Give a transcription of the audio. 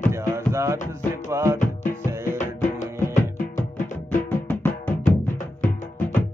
تھیا ذات صفات سیر ݙوہیں۔